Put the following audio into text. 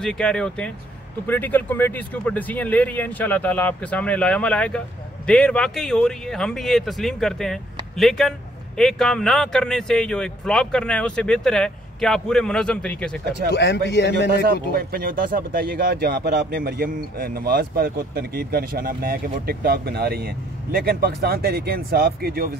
ये कह रहे होते हैं। तो पॉलिटिकल कमेटी इसके ऊपर डिसीजन ले रही है, इंशाअल्लाह ताला आपके सामने लाया अमल आएगा। देर वाकई हो रही है, हम भी ये तस्लीम करते हैं, लेकिन एक काम ना करने से जो एक फ्लॉप करना है उससे बेहतर है कि आप पूरे मुनज़्ज़म तरीके से करें। अच्छा, तो MPA MNA को तो पंजोता साहब बताइएगा, जहाँ पर आपने मरियम नवाज़ पर को तनकीद का निशाना बनाया कि वो टिकटॉक बना रही हैं, लेकिन पाकिस्तान तहरीक इंसाफ की जो।